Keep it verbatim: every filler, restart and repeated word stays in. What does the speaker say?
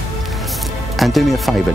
And do me a favour,